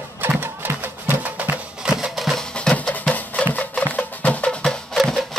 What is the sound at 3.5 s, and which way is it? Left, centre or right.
Music, left.